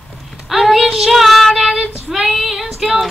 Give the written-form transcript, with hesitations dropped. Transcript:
I'm being shot at its fans. Kill.